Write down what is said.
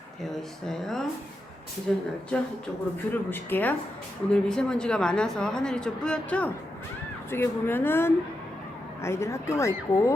되어 있어요. 굉장히 넓죠? 이쪽으로 view를 보실게요. 오늘 미세먼지가 많아서 하늘이 좀 뿌옇죠? 이쪽에 보면은 아이들 학교가 있고.